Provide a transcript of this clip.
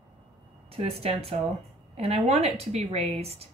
to the stencil, and I want it to be raised.